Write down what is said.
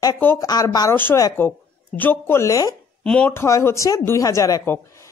একক আর 1200 একক যোগ করলে মোট হয় হচ্ছে 2000 একক।